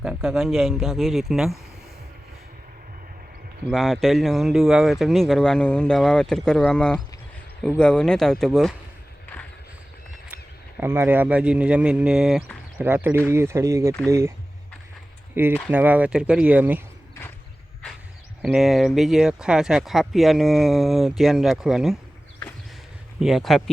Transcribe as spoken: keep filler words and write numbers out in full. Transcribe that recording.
કાંક કાંક અંજાઈને કાંક એ રીતના. તેલનું ઊંડું વાવેતર નહીં કરવાનું, ઊંડા વાવેતર કરવામાં ઉગાવો નથી આવતો બહુ. અમારે આ બાજુની જમીનને રાતડી રહ્યું થોડી એટલે એ રીતના વાવેતર કરીએ અમે. અને બીજી ખાસ આ ખાપિયાનું ધ્યાન રાખવાનું. જે ખાપિયા.